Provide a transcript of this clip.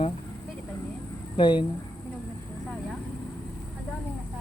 Pwede pa ini? Dai na. Hinog na siya, sayang. Ang daming nasayang.